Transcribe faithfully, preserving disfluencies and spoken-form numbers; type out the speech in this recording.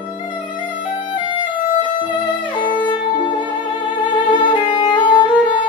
(no speech)